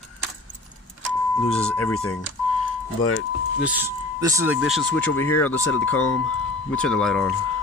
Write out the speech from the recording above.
Loses everything. But this is the ignition switch over here on the side of the column. Let me turn the light on.